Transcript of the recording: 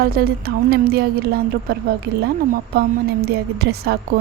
ಕಾಲದಲ್ಲಿ ತಾವು ನೆಮ್ಮದಿಯಾಗಿಲ್ಲ ಅಂದರೂ ಪರವಾಗಿಲ್ಲ, ನಮ್ಮ ಅಪ್ಪ ಅಮ್ಮ ನೆಮ್ಮದಿಯಾಗಿದ್ದರೆ ಸಾಕು.